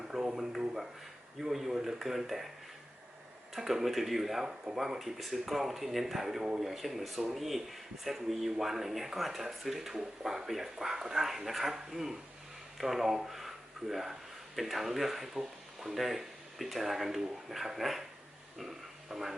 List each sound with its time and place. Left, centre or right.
0.1 s speech: centre
3.5 s speech: centre
4.4 s speech: centre
4.8 s speech: centre